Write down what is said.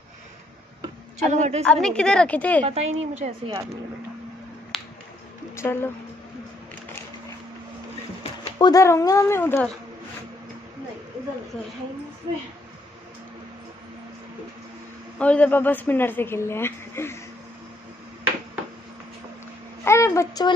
चलो आपने किधर रखे थे? पता ही नहीं मुझे, ऐसे याद नहीं है बेटा। चलो उधर होंगे मम्मी, उधर नहीं, उधर है ही नहीं इसमें। और उधर पापा स्पिनर से खेल रहे हैं। अरे बच्चों।